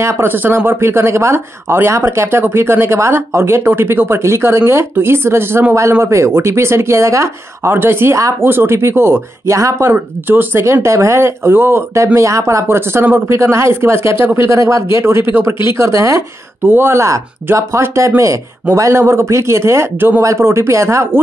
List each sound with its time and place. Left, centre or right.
0.0 s speech: right
7.7 s a woman's voice: right
9.6 s speech: right
9.8 s speech: right
16.6 s speech: right